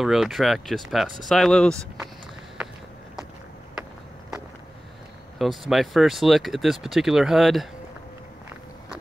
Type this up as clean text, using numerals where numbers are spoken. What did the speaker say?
Railroad track just past the silos. So this is my first look at this particular HUD.